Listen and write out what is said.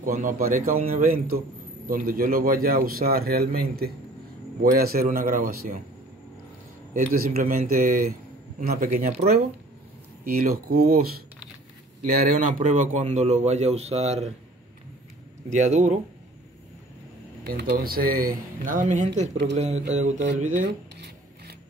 Cuando aparezca un evento donde yo lo vaya a usar realmente, voy a hacer una grabación. Esto es simplemente una pequeña prueba, y los cubos le haré una prueba cuando lo vaya a usar día duro. Entonces, nada, mi gente, espero que les haya gustado el video.